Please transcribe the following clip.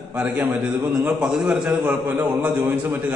വരയ്ക്കാൻ പറ്റും. ഇതിപ്പോൾ നിങ്ങൾ പകുതി വരച്ചാലും കുഴപ്പമില്ല, ഉള്ള ജോയിന്റ്സും മറ്റു.